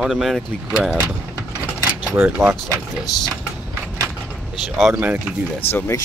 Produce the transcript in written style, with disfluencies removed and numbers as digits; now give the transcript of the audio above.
Automatically grab to where it locks like this. It should automatically do that. So make